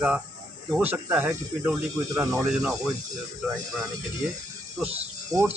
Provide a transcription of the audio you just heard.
कि हो सकता है कि पीडब्ल्यूडी को इतना नॉलेज ना हो ड्राइंग बनाने के लिए, तो स्पोर्ट्स।